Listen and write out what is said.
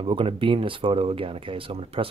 We're going to beam this photo again, okay? So I'm going to press